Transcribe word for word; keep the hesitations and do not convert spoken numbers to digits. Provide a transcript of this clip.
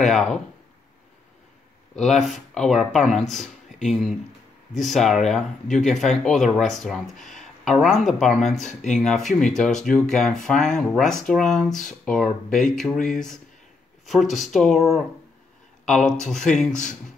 Real left our apartments. In this area you can find other restaurants. Around the apartment, in a few meters, you can find restaurants or bakeries, fruit store, a lot of things.